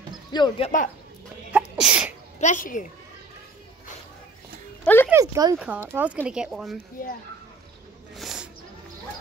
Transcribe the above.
Yo, get back. Bless you. Oh, look at those go-karts. I was going to get one. Yeah.